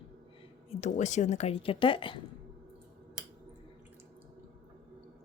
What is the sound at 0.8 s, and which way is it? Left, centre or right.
Speech, left.